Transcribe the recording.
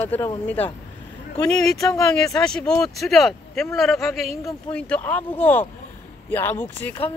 들어봅니다. 군위 위천강에 45 출연. 대물나라 가게 임금 포인트. 아, 무거워. 야, 묵직합니다.